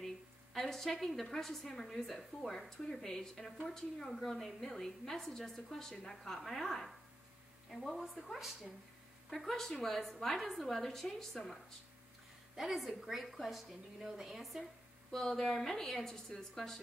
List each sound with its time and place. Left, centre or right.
0.0 s a woman's voice: centre
15.0 s a woman's voice: centre